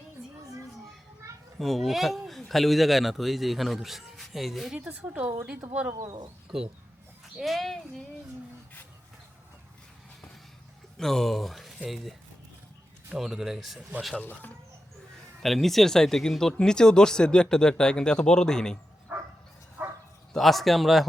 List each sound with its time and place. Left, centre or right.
1.5 s speech: centre
4.7 s a woman's voice: centre
5.0 s a woman's voice: right
5.9 s speech: right
6.5 s a woman's voice: centre
10.9 s speech: centre
13.1 s speech: centre
14.2 s speech: left
15.4 s speech: centre
20.3 s speech: centre